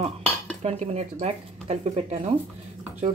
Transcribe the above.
20 minutes back కలిపి పెట్టాను.